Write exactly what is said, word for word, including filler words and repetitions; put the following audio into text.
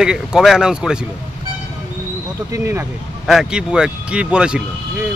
কবে অ্যানাউন্স করেছিল? গত তিন দিন আগে। হ্যাঁ, কি কি বলেছিল?